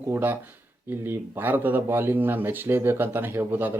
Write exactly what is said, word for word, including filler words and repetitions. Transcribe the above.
ಕೂಡ ಇಲ್ಲಿ ಭಾರತದ ಬಾಲಿಂಗ್ನ ಮೆಚ್ಚಲೇಬೇಕಂತಲೇ ಹೇಳ್ಬೋದು. ಅದರ.